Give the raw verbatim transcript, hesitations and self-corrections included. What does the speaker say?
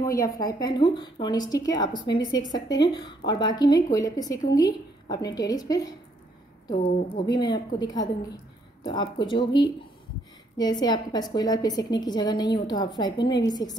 हो या fry pan हो नॉन स्टिक के, आप उसमें भी सेक सकते हैं। और बाकी मैं कोयले पे सेकूँगी अपने टेरिस पे, तो वो भी मैं आपको दिखा दूँगी। तो आपको जो भी, जैसे आपके पास कोयला पे सेकने की जगह नहीं हो तो आप फ्राई पैन में भी सेक सकते।